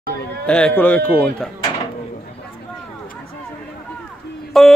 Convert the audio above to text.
È quello che conta. Oh!